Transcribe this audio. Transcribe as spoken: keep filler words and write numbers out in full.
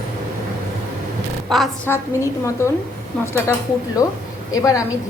পাঁচ সাত মিনিট মতন মশলাটা ফুটলো। এবার আমি।